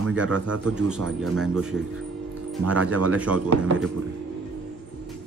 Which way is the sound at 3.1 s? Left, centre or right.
Centre.